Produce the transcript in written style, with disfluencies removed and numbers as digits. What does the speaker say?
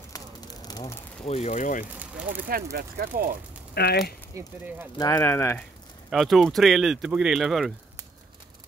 Ja, oj, oj, oj. Där har vi tändvätska kvar. Nej. Inte det heller. Nej, nej, nej. Jag tog 3 liter på grillen förut.